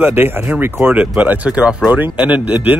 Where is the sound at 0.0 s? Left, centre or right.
Right.